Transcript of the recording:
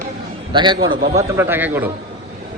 টাকা করো বাবা, তোমরা টাকা করো।